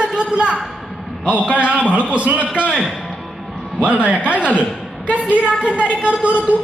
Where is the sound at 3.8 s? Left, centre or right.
Right.